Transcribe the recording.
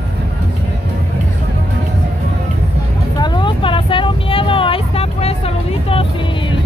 Saludos para Cero Miedo, ahí está pues, saluditos y